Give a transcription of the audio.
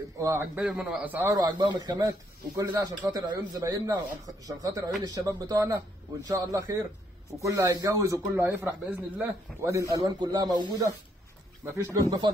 وعجبهم الأسعار وعجبهم الخامات، وكل ده عشان خاطر عيون زبايننا وعشان خاطر عيون الشباب بتوعنا، وان شاء الله خير، وكله هيتجوز وكله هيفرح بإذن الله. وادي الألوان كلها موجودة، مفيش لون بفضل.